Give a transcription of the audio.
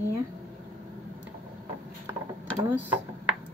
Ya. Terus.